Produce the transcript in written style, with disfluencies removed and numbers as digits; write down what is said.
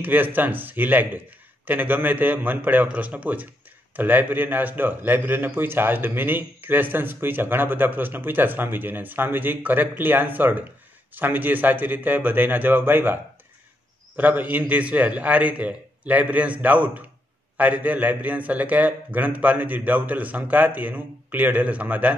Questions he liked. તેને ગમે તે મન પડે એવા પ્રશ્ન પૂછ. તો લાઇબ્રેરિયન આસ્કડ, લાઇબ્રેરિયને પૂછ્યા, asked many questions પૂછ્યા, ઘણા બધા પ્રશ્નો પૂછ્યા સ્વામીજીને. સ્વામીજી કરેક્ટલી આન્સર્ડ, સ્વામીજીએ સાચી રીતે બધાના જવાબ આપ્યા, બરાબર. In this way એટલે આ રીતે, લાઇબ્રેરિયન્સ ડાઉટ, આ રીતે લાઇબ્રેરિયન્સ એટલે કે ગ્રંથપાલની જે ડાઉટ એટલે શંકા હતી એનું ક્લિયર્ડ એટલે સમાધાન.